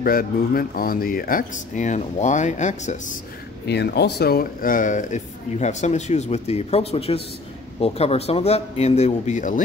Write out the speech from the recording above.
Bed movement on the X and Y axis. And also, if you have some issues with the probe switches, we'll cover some of that, and there will be a link.